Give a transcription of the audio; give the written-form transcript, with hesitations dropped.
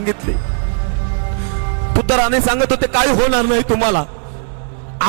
सांगितले. पुतराने सांगत होते, काही होणार नाही तुम्हाला.